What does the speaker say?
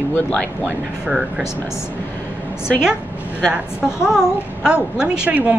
Would like one for Christmas. So yeah, that's the haul. Oh, let me show you one.